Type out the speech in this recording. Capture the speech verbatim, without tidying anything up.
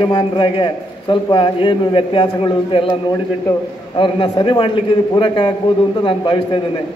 ಯಜಮಾನರಾಗೆ ಸ್ವಲ್ಪ ಏನು ವ್ಯತ್ಯಾಸಗಳು ಅಂತ ಎಲ್ಲ ನೋಡಿಬಿಟ್ಟು ಅವ್ರನ್ನ ಸರಿ ಮಾಡಲಿಕ್ಕೆ ಇದು ಪೂರಕ ಆಗ್ಬೋದು ಅಂತ ನಾನು ಭಾವಿಸ್ತಾ ಇದ್ದೇನೆ.